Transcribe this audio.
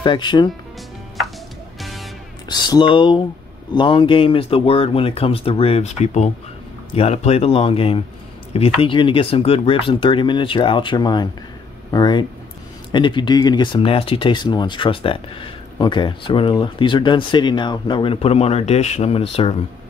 Perfection. Slow, long game is the word when it comes to ribs, people. You got to play the long game. If you think you're going to get some good ribs in 30 minutes, you're out your mind. All right? And if you do, you're going to get some nasty tasting ones. Trust that. Okay, so these are done sitting now. Now we're going to put them on our dish and I'm going to serve them.